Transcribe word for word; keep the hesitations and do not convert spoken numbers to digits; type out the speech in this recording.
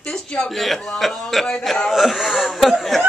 This joke goes a long way back.